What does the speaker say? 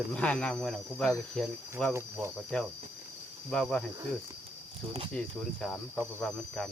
มานะมื้อน่ะครูบาก็เขียนครูบาก็บอกกับเจ้า ครูบาว่าให้ซื้อ0403เขาบอกว่ามันกัน